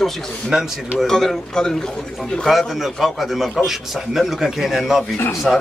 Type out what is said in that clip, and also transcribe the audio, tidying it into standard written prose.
Même si قادر. قادر نلقاو، قادر ما نلقاوش، بصح même لو كان كاين un avis.